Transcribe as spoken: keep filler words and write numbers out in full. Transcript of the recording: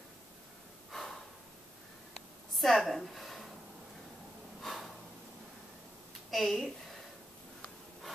Seven, eight.